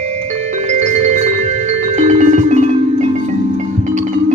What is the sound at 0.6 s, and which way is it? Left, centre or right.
Music, right.